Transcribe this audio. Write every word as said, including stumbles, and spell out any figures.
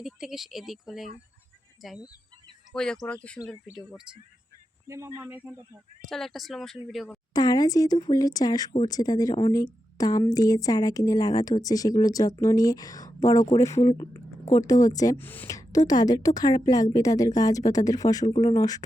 এদিক থেকে এদিক হলে যাই হোক। ওই দেখো ওরা কি সুন্দর ভিডিও করছে। চলো একটা slow motion video. তারা যেহেতু ফুলের চাষ করছে, তাদের অনেক দাম দিয়ে চারা কিনে লাগাতে হচ্ছে, সেগুলোর যত্ন নিয়ে বড় করে ফুল করতে হচ্ছে, তো তাদের তো খারাপ লাগবে তাদের গাছ বা তাদের ফসলগুলো নষ্ট।